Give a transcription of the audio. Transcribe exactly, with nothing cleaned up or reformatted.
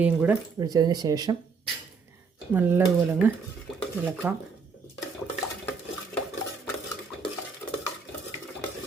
കൂടെ ഒഴിച്ചതിന് ശേഷം നല്ലതുപോലെ അങ്ങ് ഇളക്കാം.